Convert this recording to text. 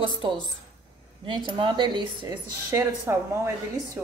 Gostoso. Gente, é uma delícia. Esse cheiro de salmão é delicioso.